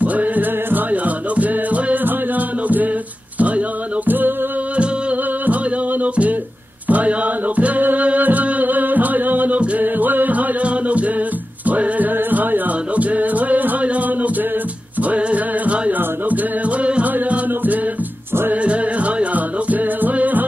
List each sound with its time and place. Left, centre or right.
0.0 s music: right
3.3 s a sound: right
4.7 s music: right
6.9 s music: right